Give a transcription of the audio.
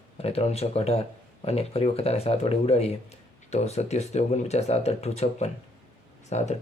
અને 3 6 18. અને ફરી વખત આને 7 વડે ઉડાડીએ તો 27 49, 7 અઠ્ઠું 56, 7.